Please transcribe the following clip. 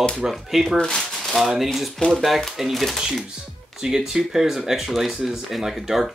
All throughout the paper, and then you just pull it back and you get the shoes. So you get two pairs of extra laces in like a dark